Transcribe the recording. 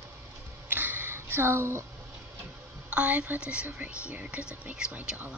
So I put this up right here because it makes my jawline.